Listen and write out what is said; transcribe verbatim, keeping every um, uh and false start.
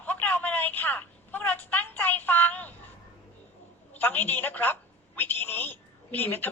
พวกเรามาเลยค่ะ พวกเราจะตั้งใจฟัง ฟังให้ดีนะครับ วิธีนี้พี่เมท